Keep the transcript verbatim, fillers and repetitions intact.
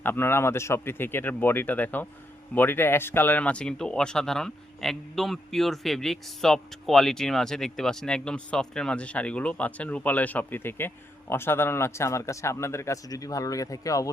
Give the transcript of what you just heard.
আপনারা আমাদের শপটি থেকে। এটার বডিটা দেখাও, বডিটা অ্যাশ কালারের মাঝে কিন্তু অসাধারণ, একদম pure fabric, soft কোয়ালিটির মাঝে দেখতে পাচ্ছেন, একদম সফটের মাঝে শাড়িগুলো পাচ্ছেন রূপালয় শপটি থেকে। অসাধারণ লাগছে আমার কাছে। আপনাদের কাছে যদি ভালো লেগে থাকে অবশ্যই।